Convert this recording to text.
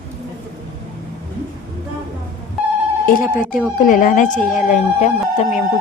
ఇలా ప్రతి ఒక్కరు ఇలానే చేయాలంట. మొత్తం మేము కూడా.